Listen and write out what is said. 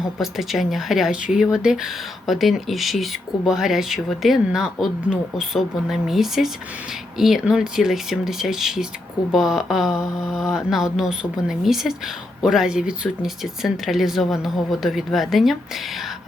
Постачання гарячої води 1,6 куба гарячої води на одну особу на місяць і 0,76 куба на одну особу на місяць у разі відсутності централізованого водовідведення.